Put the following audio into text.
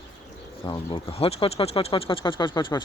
Tam od Bolka. Chodź, chodź, chodź, chodź, chodź, chodź, chodź, chodź, chodź, chodź.